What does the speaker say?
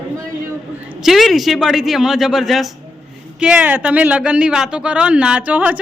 જેવી રીશે બળી હતી હમણાં જબરજસ્ત કે તમે લગ્નની વાતો કરો, નાચો હો.